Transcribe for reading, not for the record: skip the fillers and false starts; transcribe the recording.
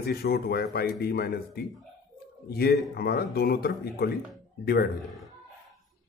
Short हुआ है पाई D minus D, ये हमारा दोनों तरफ इक्वली डिवाइड हो जाएगा।